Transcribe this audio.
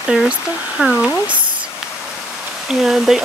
There's the house. And they